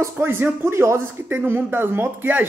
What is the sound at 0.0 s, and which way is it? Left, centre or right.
Speech, right.